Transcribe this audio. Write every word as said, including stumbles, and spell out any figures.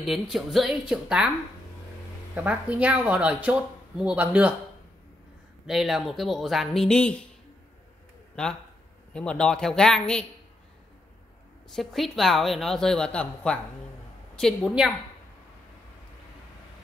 Đến triệu rưỡi, triệu tám, các bác cứ nhau vào đòi chốt mua bằng được. Đây là một cái bộ dàn mini đó, nếu mà đo theo gang ấy, xếp khít vào thì nó rơi vào tầm khoảng trên bốn mươi lăm.